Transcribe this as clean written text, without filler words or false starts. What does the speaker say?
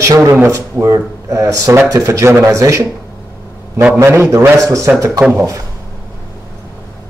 Children were selected for Germanization. Not many. The rest were sent to Kulmhof.